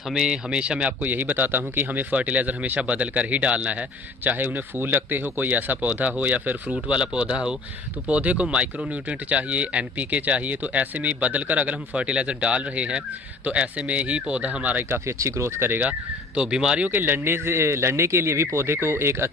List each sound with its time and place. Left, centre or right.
0.1 s speech: centre
14.9 s speech: right
15.8 s speech: centre
16.9 s speech: right